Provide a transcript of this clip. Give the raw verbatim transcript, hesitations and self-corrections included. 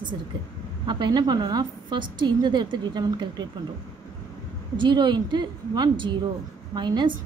இருக்குது. அப்போ என்ன பண்ணுறோன்னா, ஃபஸ்ட்டு இந்த இதை எடுத்து டிட்டர்மினன்ட் கால்குலேட் பண்ணுறோம். Zero into one zero minus.